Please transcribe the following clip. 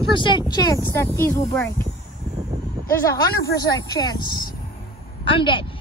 Percent chance that these will break. There's 100% chance I'm dead.